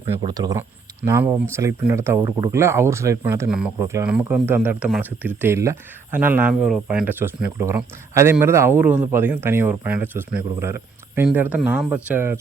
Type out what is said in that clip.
பண்ணி கொடுத்துருக்குறோம். நாம் செலக்ட் பண்ண இடத்த அவர் கொடுக்கல, அவர் செலக்ட் பண்ணதுக்கு நம்ம கொடுக்கல. நமக்கு வந்து அந்த இடத்த மனசுக்கு திருப்தியே இல்லை. அதனால் நாம ஒரு பாயிண்ட்டை சூஸ் பண்ணி கொடுக்குறோம். அதேமாதிரி தான் அவர் வந்து பார்த்திங்கன்னா தனியாக ஒரு பாயிண்ட்டை சூஸ் பண்ணி கொடுக்குறாரு. இப்போ இந்த இடத்த நாம்.